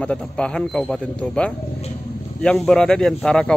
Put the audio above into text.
Tampahan, Kabupaten Toba, yang berada di antara